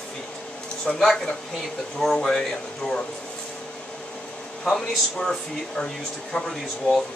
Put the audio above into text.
Feet. So I'm not going to paint the doorway and the door. How many square feet are used to cover these walls with